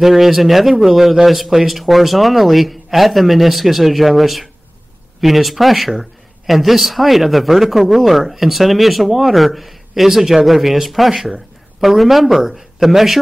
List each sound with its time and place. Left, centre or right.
0.0 s speech: centre